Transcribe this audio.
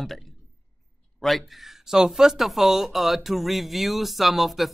Right? So first of all, to review some of the